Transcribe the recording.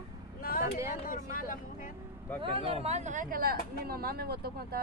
No, también es normal la mujer. No, normal, no es que mi mamá me botó cuando estaba.